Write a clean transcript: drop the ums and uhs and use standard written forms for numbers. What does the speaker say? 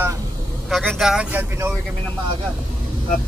Kagandahan dyan, pinauwi kami ng maaga.